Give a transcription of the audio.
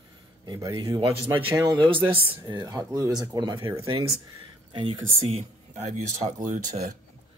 Anybody who watches my channel knows this. Hot glue is like one of my favorite things. And you can see I've used hot glue to